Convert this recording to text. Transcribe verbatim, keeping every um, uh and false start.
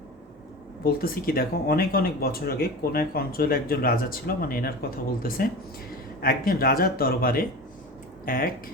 বলতেছি কি দেখো, অনেক অনেক বছর আগে কোন এক অঞ্চলে একজন রাজা ছিল, মানে এনার কথা বলতেছে। একদিন রাজার দরবারে এক।